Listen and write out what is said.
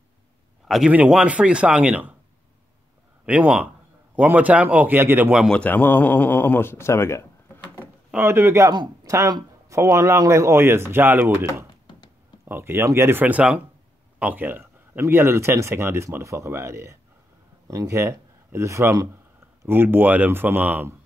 I giving you one free song, you know. You want? One more time? Okay, I get them one more time. How much time I got? Oh, do we got time for one long leg? Oh, yes, Jollywood, you know. Okay, you want me get a different song? Okay. Let me get a little 10 seconds of this motherfucker right here. Okay? This is from Rude Boy, them from